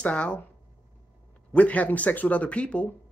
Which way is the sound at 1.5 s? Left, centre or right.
Centre.